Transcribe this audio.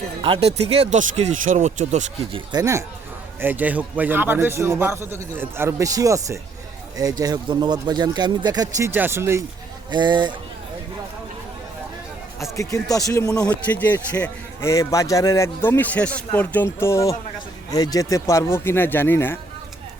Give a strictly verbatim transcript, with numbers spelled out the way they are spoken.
আটে থেকে দশ কেজি, সর্বোচ্চ দশ কেজি, তাই না? এই যাই হোক ভাইজান, অনেক ধন্যবাদ। আর বেশিও আছে। এই যাই হোক, ধন্যবাদ ভাইজানকে। আমি দেখাচ্ছি যে আসলেই আজকে কিন্তু আসলে মনে হচ্ছে যে সে বাজারের একদমই শেষ পর্যন্ত যেতে পারবো কিনা জানি না।